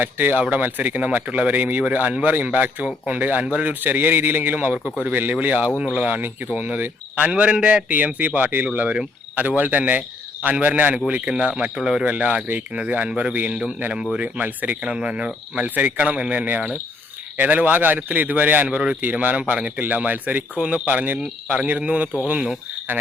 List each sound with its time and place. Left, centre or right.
0.0 s speech: right
11.3 s speech: centre
12.0 s speech: right
14.3 s speech: right
14.8 s speech: centre
19.0 s speech: right